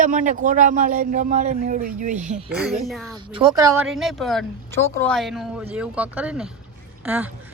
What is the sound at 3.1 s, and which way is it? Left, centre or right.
Speech, centre.